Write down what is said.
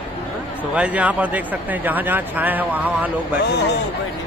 तो गाइस यहाँ पर देख सकते हैं जहाँ जहाँ छाया है वहाँ वहाँ लोग बैठे हुए हैं।